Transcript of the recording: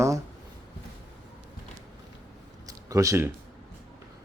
거실.